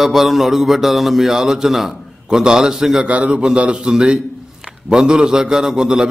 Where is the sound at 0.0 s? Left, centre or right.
Centre.